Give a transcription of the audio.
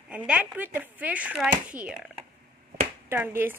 And then put the fish right here. Turn this